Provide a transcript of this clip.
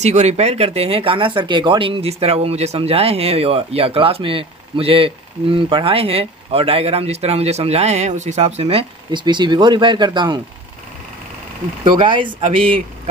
इसी को रिपेयर करते हैं कान्हा सर के अकॉर्डिंग, जिस तरह वो मुझे समझाए हैं या क्लास में मुझे पढ़ाए हैं और डायग्राम जिस तरह मुझे समझाए हैं उस हिसाब से मैं इस पीसीबी को रिपेयर करता हूँ। तो गाइज़ अभी।